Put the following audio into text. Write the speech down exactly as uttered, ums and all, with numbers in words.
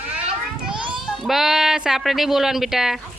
બસ, આપણે નહીં બોલવાનું બેટા.